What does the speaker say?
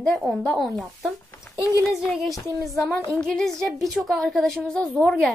De 10'da 10 yaptım. İngilizceye geçtiğimiz zaman İngilizce birçok arkadaşımıza zor geldi.